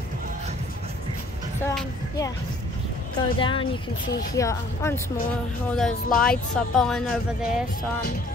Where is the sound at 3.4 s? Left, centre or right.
Left.